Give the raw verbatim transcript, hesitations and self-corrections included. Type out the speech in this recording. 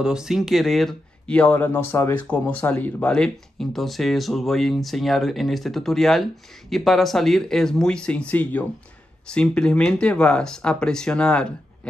Sin querer y ahora no sabes cómo salir, ¿vale? Entonces os voy a enseñar en este tutorial y para salir es muy sencillo. Simplemente vas a presionar.